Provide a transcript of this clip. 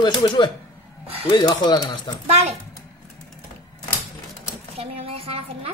Sube, sube, sube. Sube debajo de la canasta. Vale. Que a mí no me dejan hacer nada.